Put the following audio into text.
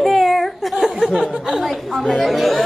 There. I'm like on my way.